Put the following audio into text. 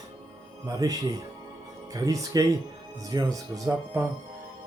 Marysi Kaliskiej, Związku Zappa.